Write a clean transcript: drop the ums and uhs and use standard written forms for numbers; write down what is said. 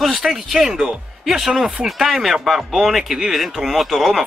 Cosa stai dicendo? Io sono un full timer barbone che vive dentro un motorhome.